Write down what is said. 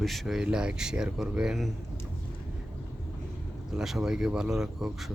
অবশ্যই like share করবেন। আল্লাহ সবাইকে ভালো রাখুক।